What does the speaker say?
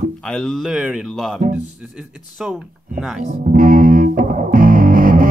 I really love it. It's so nice.